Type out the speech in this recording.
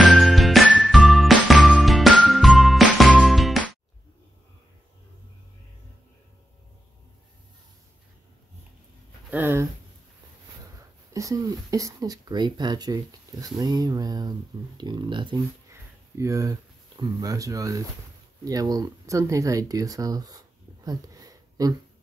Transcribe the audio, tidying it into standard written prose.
Isn't this great, Patrick? Just laying around and doing nothing. Yeah, I'm a master artist. Yeah, well, sometimes I do stuff, but and.